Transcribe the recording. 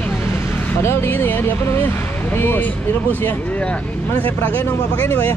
Padahal di ini ya, di apa namanya? Direbus ya. Iya. Mana saya peragain dong, Pak, pakai ini, Pak ya?